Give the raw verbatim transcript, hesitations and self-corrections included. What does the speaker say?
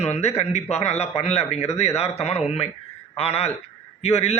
வந்து கண்டிப்பாக நல்லா பண்ணல அப்படிங்கிறது யதார்த்தமான உண்மை. ஆனால் இவர் இல்ல.